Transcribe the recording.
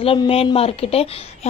मतलब main market है।